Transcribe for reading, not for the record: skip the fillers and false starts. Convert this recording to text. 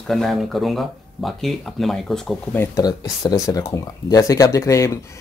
करना है मैं करूँगा, बाकी अपने माइक्रोस्कोप को मैं इस तरह से रखूँगा। जैसे कि आप देख रहे हैं।